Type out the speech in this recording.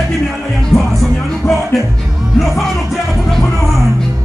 Give me a lion pass, so me I look out there. No found no care put up on no hand.